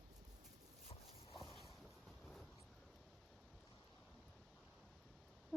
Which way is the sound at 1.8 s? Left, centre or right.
Centre.